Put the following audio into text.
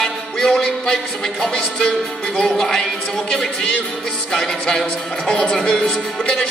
We all eat babies and we commies too. We've all got AIDS and we'll give it to you with scaly tails and horns and hooves. We're going to